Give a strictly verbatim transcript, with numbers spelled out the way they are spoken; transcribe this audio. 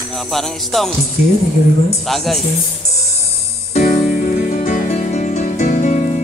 Ah, parang istong. Thank you, thank you very much. Tagay.